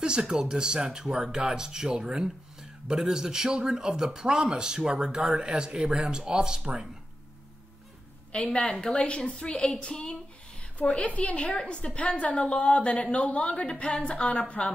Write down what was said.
Physical descent who are God's children, but it is the children of the promise who are regarded as Abraham's offspring. Amen. Galatians 3:18. For if the inheritance depends on the law, then it no longer depends on a promise.